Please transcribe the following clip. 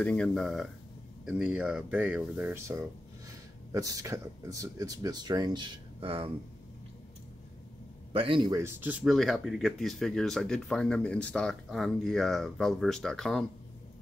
Sitting in the bay over there, so it's a bit strange. But anyways, just really happy to get these figures. I did find them in stock on the Valaverse.com.